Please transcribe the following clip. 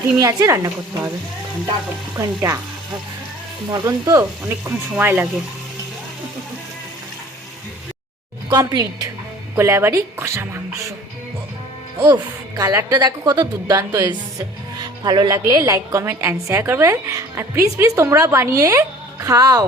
ধিমি আছে, রান্না করতে হবে ঘন্টা। মটন তো অনেকক্ষণ সময় লাগে। কমপ্লিট গোলাবাড়ি কষা মাংস। ওফ, কালারটা দেখো কত দুর্দান্ত এসেছে। ভালো লাগলে like, comment and share করবে। আর প্লিজ প্লিজ তোমরা বানিয়ে খাও।